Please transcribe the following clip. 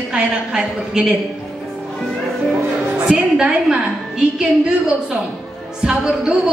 Кайра кайрылып келет. Сен дайыма ийкемдүү болсоң, сабырдуу.